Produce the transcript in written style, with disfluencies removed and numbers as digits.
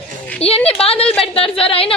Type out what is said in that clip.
ఎన్ని బాధలు పెడతారు సార్. అయినా.